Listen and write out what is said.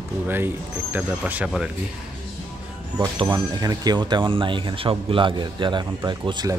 পুরাই একটা ব্যাপার স্যাপার আর কি। বর্তমান এখানে কেউ তেমন নাই, এখানে সবগুলো আগে যারা এখন প্রায় কোচ।